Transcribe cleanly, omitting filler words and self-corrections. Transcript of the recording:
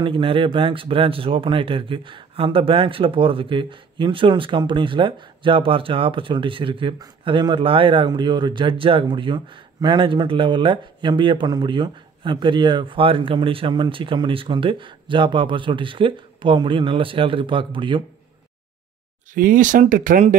இன்றைக்கி நிறைய banks branches open ஆகிட்டே இருக்குது. அந்த பேங்க்ஸில் போகிறதுக்கு இன்சூரன்ஸ் கம்பெனிஸில் ஜாப் ஆப்பர்ச்சுனிட்டிஸ் இருக்குது. அதே மாதிரி லாயர் ஆக முடியும், ஒரு ஜட்ஜ் ஆக முடியும், மேனேஜ்மெண்ட் லெவலில் எம்பிஏ பண்ண முடியும். பெரிய foreign companies, MNC கம்பெனிஸ்க்கு வந்து ஜாப் ஆப்பர்ச்சுனிட்டிஸ்க்கு போக முடியும், நல்ல சேலரி பார்க்க முடியும். Recent trend.